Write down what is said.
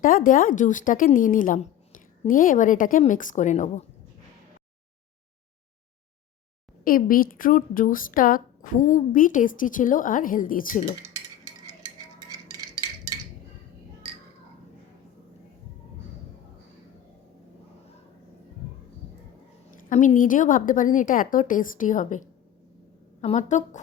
দেয়া জুসটাকে নিয়ে নিলাম, নিয়ে এবার এটাকে মিক্স করে নেব। এই বিটরুট জুসটা খুবই টেস্টি ছিল আর হেলদি ছিল। আমি নিজেও ভাবতে পারিনি এটা এত টেস্টি হবে। আমার তো।